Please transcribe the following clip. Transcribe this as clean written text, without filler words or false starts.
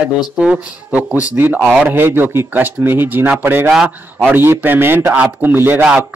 दोस्तों, तो कुछ दिन और है जो कि कष्ट में ही जीना पड़ेगा और ये पेमेंट आपको मिलेगा।